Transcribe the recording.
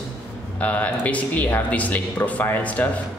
And basically you have this like profile stuff.